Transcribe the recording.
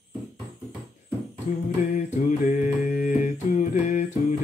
Today, today, today, today.